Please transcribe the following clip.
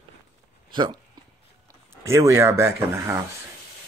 So, here we are back in the house.